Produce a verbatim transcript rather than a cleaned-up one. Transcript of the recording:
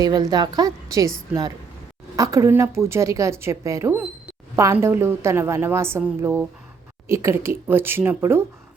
సేవల దాకా చేస్తున్నారు. అక్కడున్న పూజారి గారు చెప్పారు, పాండవులు తన వనవాసంలో ఇక్కడికి వచ్చినప్పుడు.